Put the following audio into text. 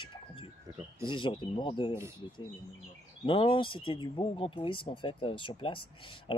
J'ai pas conduit. D'accord. J'aurais été mort de rire de piloter, mais non, non. Non, c'était du beau grand tourisme en fait sur place.